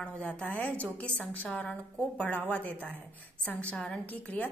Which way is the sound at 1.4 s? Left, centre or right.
Centre.